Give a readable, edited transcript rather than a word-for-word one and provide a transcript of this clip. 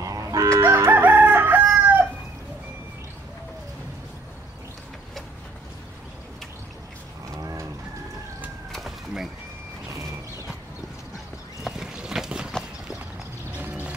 Ven.